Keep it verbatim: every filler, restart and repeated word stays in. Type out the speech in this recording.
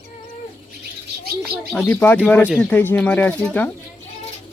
હજી પાંચ વર્ષની થઈ છે અમારે આશિકા.